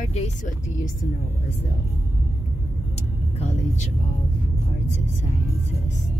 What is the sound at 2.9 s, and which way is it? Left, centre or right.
Vehicle, left.